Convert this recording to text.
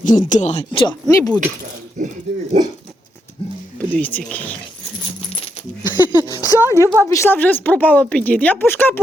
Ну да, все, не буду. Подивіться, який. Все, Люба пішла, вже пропав апетит. Я пушка.